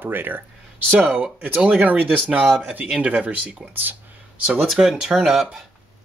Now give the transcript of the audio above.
Operator. So it's only going to read this knob at the end of every sequence. So let's go ahead and turn up.